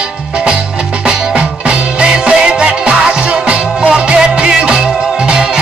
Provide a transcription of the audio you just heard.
They say that I should forget you.